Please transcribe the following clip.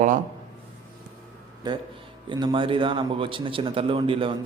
போகலாம். இந்த மாதிரி தான் நம்ம சின்ன சின்ன தள்ளுவண்டியில் வந்து.